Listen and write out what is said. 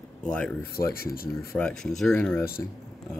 Light reflections and refractions. They're interesting.